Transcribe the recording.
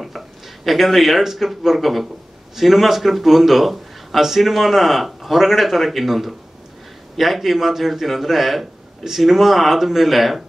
ಅಂತ. ಯಾಕೆಂದರೆ ಎರಡು ಸ್ಕ್ರಿಪ್ಟ್ ಬರ್ಕೋಬೇಕು, ಸಿನಿಮಾ ಸ್ಕ್ರಿಪ್ಟ್ ಒಂದು, ಆ ಸಿನಿಮಾನ ಹೊರಗಡೆ ತರಕ್ಕೆ ಇನ್ನೊಂದು. ಯಾಕೆ ಈ ಮಾತು ಹೇಳ್ತೀನಿ ಅಂದರೆ, ಸಿನಿಮಾ ಆದಮೇಲೆ.